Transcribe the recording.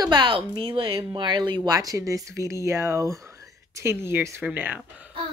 About Mila and Marley watching this video 10 years from now.